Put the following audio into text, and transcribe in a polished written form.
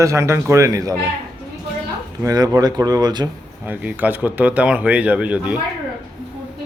স্নান টান করে নি তাহলে। হ্যাঁ, তুমি করে নাও। তুমি এদের পরে করবে বলছো আর কি, কাজ করতে করতে আমার হয়ে যাবে যদিও। আমার করতে।